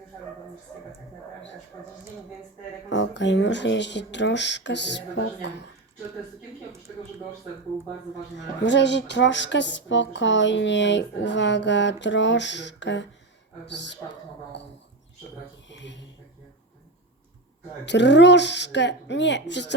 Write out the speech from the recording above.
Lubomirskiego tak naprawdę aż po dziś dzień, więc te Okej, muszę jeździć troszkę spokojniej. Czy te sukienki, oprócz tego, że gorset był bardzo ważnym elementem Muszę jeździć troszkę spokojniej. Uwaga, troszkę. Ten kształt mogą przybrać odpowiedni, taki jak tutaj. Tak. Troszkę. Nie, przez to.